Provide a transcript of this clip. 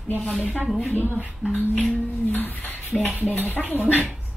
Đẹp và bền chắc đúng không chị? Đúng rồi. Đẹp, bền và chắc mọi người.